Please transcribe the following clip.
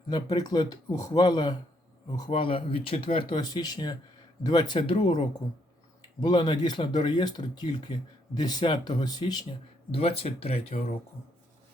Наприклад, ухвала від 4 січня 2022 року була надіслана до реєстру тільки 10 січня 2023 року.